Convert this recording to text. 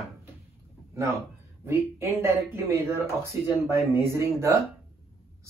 Now we indirectly measure oxygen by measuring the